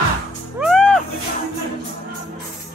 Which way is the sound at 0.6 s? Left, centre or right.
Centre.